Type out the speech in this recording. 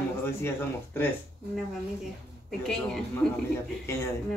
Hoy sí ya somos tres. Una familia pequeña. Somos una familia pequeña.